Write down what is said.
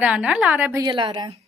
ना ला रहा है भैया, ला रहा है।